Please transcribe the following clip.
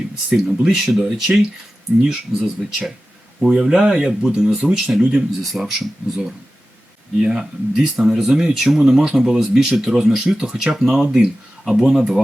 Сильно ближче до очей, ніж зазвичай. Уявляю, як буде незручно людям зі слабшим зором. Я дійсно не розумію, чому не можна було збільшити розмір шрифту хоча б на один або на два.